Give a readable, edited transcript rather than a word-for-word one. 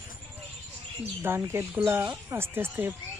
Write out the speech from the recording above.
ধান ক্ষেতগুলা আস্তে আস্তে।